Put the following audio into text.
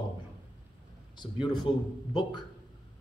Me. It's a beautiful book.